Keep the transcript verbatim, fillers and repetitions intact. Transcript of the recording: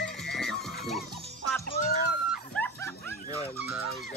I got my horse. Well, my.